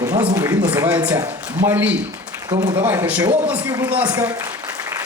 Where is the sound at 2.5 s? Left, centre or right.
Right.